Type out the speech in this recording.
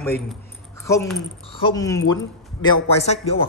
Mình không muốn đeo quai sách nữa.